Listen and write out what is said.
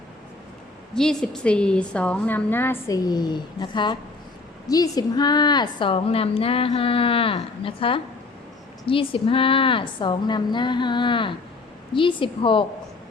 24 2นำหน้า4นะคะ25 2นำหน้า5นะคะ25 2นำหน้า5 26